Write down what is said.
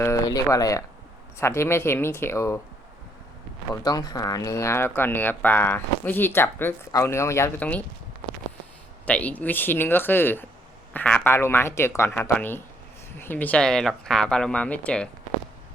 เรียกว่าอะไรอะสัตว์ที่ไม่ taming KO ผมต้องหาเนื้อแล้วก็เนื้อปลา วิธีจับก็เอาเนื้อมายัดไปตรงนี้ แต่อีกวิธีหนึ่งก็คือ หาปลาโลมาให้เจอก่อนฮะตอนนี้ ไม่ใช่อะไรหรอกหาปลาโลมาไม่เจอ